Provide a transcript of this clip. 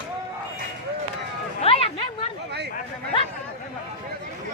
यार नहीं मार।